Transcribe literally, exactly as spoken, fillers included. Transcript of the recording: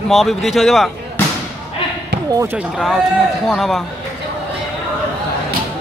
មកពីប្រទេសជើទេបាទអូចេញក្រៅធ្ងន់ធ្ងរណាស់បាទ។